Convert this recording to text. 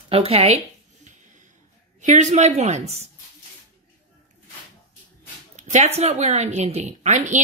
Okay? Here's my ones. That's not where I'm ending. I'm